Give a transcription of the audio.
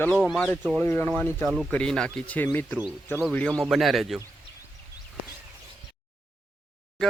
ચલો, અમારે ચોળી વેણવાની ચાલુ કરી નાખી છે મિત્રો. ચલો, વિડીયોમાં બન્યા રહેજો.